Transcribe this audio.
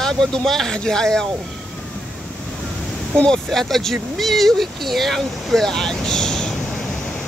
Água do Mar de Israel. Uma oferta de R$ 1.500.